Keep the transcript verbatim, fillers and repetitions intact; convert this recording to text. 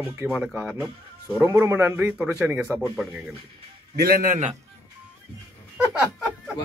முக்கியமான காரணம். ஸோ ரொம்ப ரொம்ப நன்றி. தொடர்ச்சியாக நீங்கள் சப்போர்ட் பண்ணுங்க எங்களுக்கு. டிலன் அண்ணா.